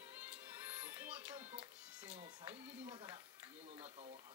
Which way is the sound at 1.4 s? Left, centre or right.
Right.